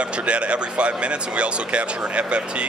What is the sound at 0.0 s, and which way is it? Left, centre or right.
Speech, right.